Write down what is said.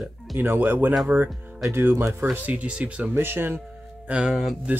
You know, whenever I do my first CGC submission, this